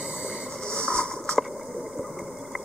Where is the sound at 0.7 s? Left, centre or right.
Centre.